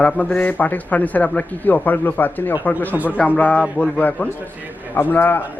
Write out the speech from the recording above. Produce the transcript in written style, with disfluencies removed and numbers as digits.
আর আপনাদের এই পার্টেক্স ফার্নিচারে আপনারা কী কী অফারগুলো পাচ্ছেন, এই অফারগুলো সম্পর্কে আমরা বলবো এখন। আমরা।